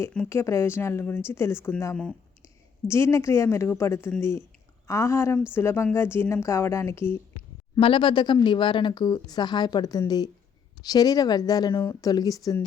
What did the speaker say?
ముఖ్య ప్రయోజనాల గురించి తెలుసుకుందాము. జీర్ణక్రియ మెరుగుపడుతుంది. ఆహారం సులభంగా జీర్ణం కావడానికి, మలబద్ధకం నివారణకు సహాయపడుతుంది. శరీర వ్యర్థాలను తొలగిస్తుంది.